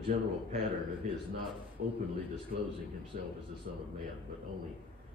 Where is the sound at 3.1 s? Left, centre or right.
Right.